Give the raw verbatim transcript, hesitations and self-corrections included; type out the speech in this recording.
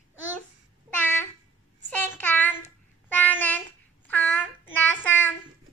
Is the second planet from the sun.